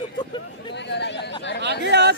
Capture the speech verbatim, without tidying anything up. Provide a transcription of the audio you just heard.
आगे।